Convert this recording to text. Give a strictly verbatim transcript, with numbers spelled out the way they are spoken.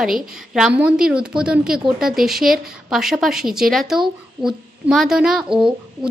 রাম মন্দির উদ্বোধনকে গোটা দেশের পাশাপাশি জেলাতেও উন্মাদনা ও।